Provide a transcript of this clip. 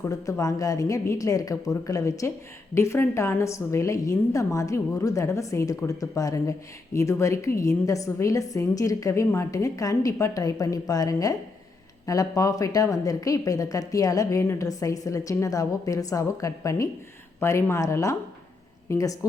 கொடுத்து வாங்காதீங்க. வீட்டில் இருக்க பொருட்களை வச்சு டிஃப்ரெண்ட்டான சுவையில் இந்த மாதிரி ஒரு தடவை செய்து கொடுத்து பாருங்கள். இது வரைக்கும் இந்த சுவையில் செஞ்சிருக்கவே மாட்டுங்க. கண்டிப்பாக ட்ரை பண்ணி பாருங்கள். நல்லா பர்ஃபெக்டாக வந்திருக்கு. இப்போ இதை கத்தியால் வேணுன்ற சைஸில் சின்னதாகவோ பெருசாகவோ கட் பண்ணி பரிமாறலாம். நீங்கள் ஸ்கூல்